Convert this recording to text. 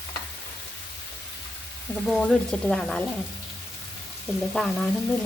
നമുക്ക് ബോൾ പിടിച്ചിട്ട് കാണാം അല്ലേ? വലിയ കാണാനൊന്നുമില്ല.